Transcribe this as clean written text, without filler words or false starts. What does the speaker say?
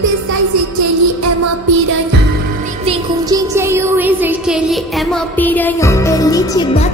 Size que ele é mó piranha. Vem com DJ Wizard que ele é mó piranha. Ele te bota.